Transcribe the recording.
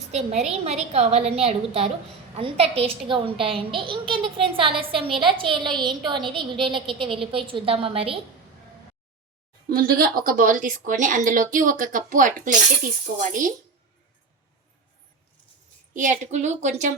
మరీ మరీ కావాలని అడుగుతారు, అంత టేస్ట్గా ఉంటాయండి. ఇంకెందుకు ఫ్రెండ్స్ ఆలస్యం, ఎలా చేయాలో ఏంటో అనేది వీడియోలోకి అయితే వెళ్ళిపోయి చూద్దామా మరి. ముందుగా ఒక బౌల్ తీసుకొని అందులోకి ఒక కప్పు అటుకులు అయితే తీసుకోవాలి. ఈ అటుకులు కొంచెం